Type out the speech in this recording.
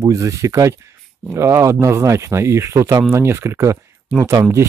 Будет засекать однозначно, и что там на несколько, ну там 10.